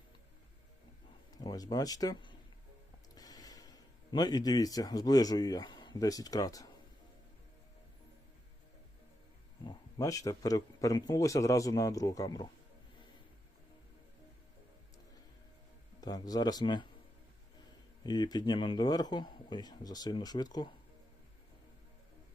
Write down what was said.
Ось, бачите. Ну і дивіться, зближую я 10 крат. О, бачите, перемкнулося зразу на другу камеру. Так, зараз ми її піднімемо доверху. Ой, засильно швидко.